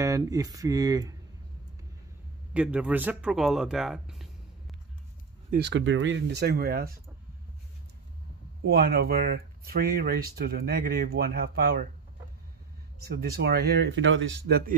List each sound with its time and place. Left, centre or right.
0.0 s speech: centre
2.5 s speech: centre
5.5 s speech: right
8.6 s speech: right
13.0 s speech: right